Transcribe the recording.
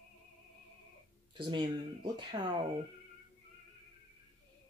Because, I mean, look how